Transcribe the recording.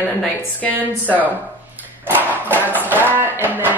Night Skin. So that's that. And then